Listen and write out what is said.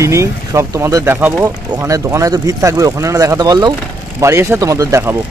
চিনি সব তোমাদের দেখাবো। ওখানে দোকানে তো ভিড় থাকবে, ওখানে না দেখাতে পারলেও বাড়ি এসে তোমাদের দেখাবো।